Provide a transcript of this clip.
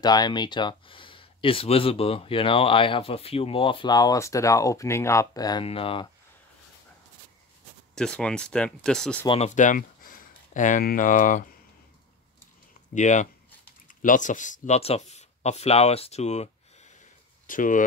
Diameter is visible. You know, I have a few more flowers that are opening up, and this is one of them, and yeah, lots of flowers to